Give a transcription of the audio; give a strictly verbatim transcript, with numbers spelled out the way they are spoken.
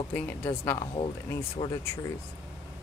Hoping it does not hold any sort of truth.